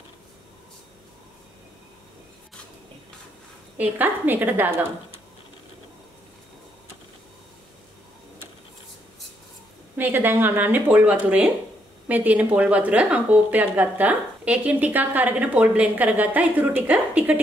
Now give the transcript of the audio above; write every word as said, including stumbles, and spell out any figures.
ඒකත් මේකට දාගමු. මේක දැන් අනන්නේ පොල් වතුරෙන්. මේ තියෙන පොල් වතුර මම කෝප්පයක් ගත්තා. ඒකෙන් ටිකක් අරගෙන පොල් බ්ලෙන්ඩ් කරගත්තා. ඉතුරු ටික ටික.